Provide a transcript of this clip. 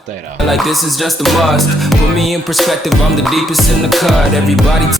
Like this is just a must. Put me in perspective, I'm the deepest in the cut. Everybody.